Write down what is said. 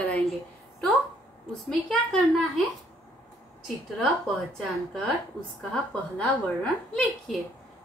कराएंगे। तो उसमें क्या करना है, चित्र पहचान कर उसका पहला वर्ण लिखिए।